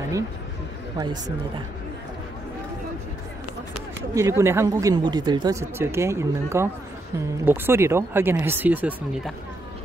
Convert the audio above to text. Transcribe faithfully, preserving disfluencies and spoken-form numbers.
많이 와 있습니다. 일군의 한국인 무리들도 저쪽에 있는 거 음, 목소리로 확인할 수 있었습니다.